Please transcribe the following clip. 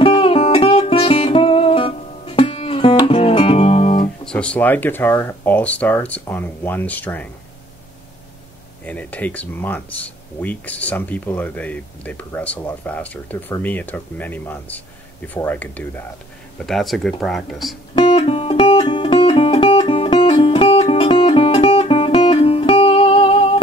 So slide guitar all starts on one string, and it takes months, weeks. Some people, they progress a lot faster. For me, it took many months before I could do that. But that's a good practice.